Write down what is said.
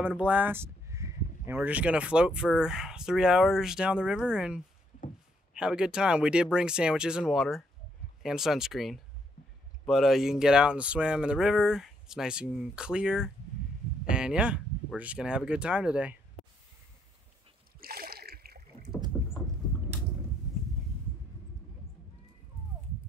Having a blast. And we're just gonna float for 3 hours down the river and have a good time. We did bring sandwiches and water and sunscreen. But you can get out and swim in the river. It's nice and clear. And yeah, we're just gonna have a good time today.